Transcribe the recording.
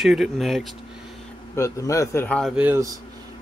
Shoot it next, but the method HiViz.